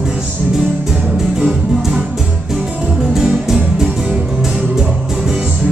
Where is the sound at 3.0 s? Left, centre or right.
Centre.